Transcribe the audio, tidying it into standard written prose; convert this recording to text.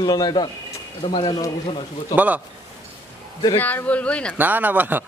না, এটা এটা মানে নেওয়ার বিষয় না, শুভ। বলো। না, আর বলবোই না। না না, বলো।